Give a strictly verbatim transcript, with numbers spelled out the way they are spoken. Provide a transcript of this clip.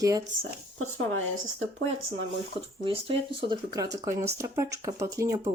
G C. Podsumowanie: zastępuję cenę mój kod dwudziestu jeden złotych, wygracie kolejną strapeczkę pod linią.